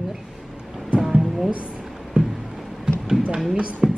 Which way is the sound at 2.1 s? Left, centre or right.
Right.